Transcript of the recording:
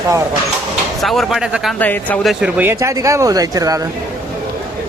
सावरपाड्याचा कांदा आहे, 1400 रुपये. याच्या आधी काय भाव जायचे रे दादा?